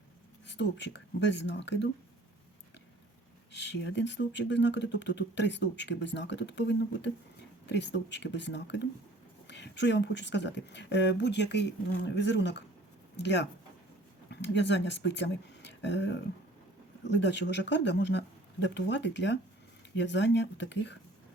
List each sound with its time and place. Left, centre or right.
0.4 s speech: left
3.5 s speech: left